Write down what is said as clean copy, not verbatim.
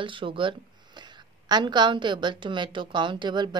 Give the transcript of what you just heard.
Sugar uncountable, tomato countable.